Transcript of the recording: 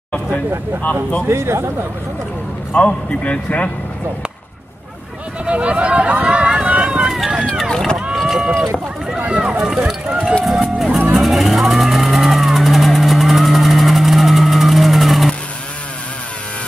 Achtung, auf die Plätze.